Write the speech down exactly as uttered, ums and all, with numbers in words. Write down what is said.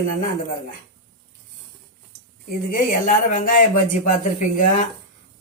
என்னன்னா அந்த பாருங்க, இதுக்கு எல்லாரும் வெங்காய பஜ்ஜி பார்த்துருப்பீங்க.